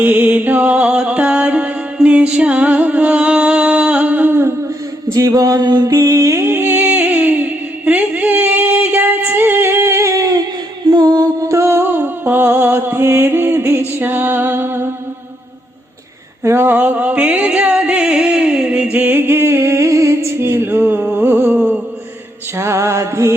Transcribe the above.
স্বাধীনতার নেশা জীবন দিয়ে রেখে গেছে মুক্ত পথের দিশা। রক্তে যাদের জেগেছিল স্বাধীন।